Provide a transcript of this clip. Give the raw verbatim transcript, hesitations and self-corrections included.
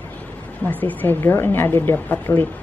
Masih segel. Ini ada dapat lip.